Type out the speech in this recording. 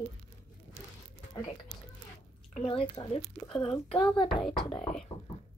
Okay guys, I'm really excited because I have Gala Day today.